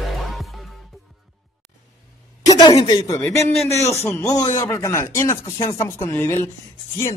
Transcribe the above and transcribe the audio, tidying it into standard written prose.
¿Qué tal, gente de YouTube? Bienvenidos a un nuevo video para el canal. En esta ocasión estamos con el nivel 100.